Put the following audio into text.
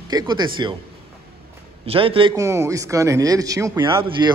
O que aconteceu? Já entrei com o scanner nele, tinha um punhado de erro.